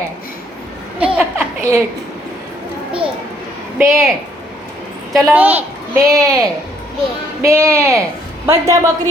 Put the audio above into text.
એક. બે. ચલો, બે. બે. બધા બકરી.